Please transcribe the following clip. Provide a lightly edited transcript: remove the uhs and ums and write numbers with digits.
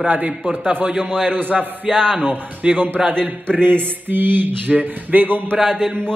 Comprate il portafoglio Moero Saffiano, vi comprate il Prestige, vi comprate il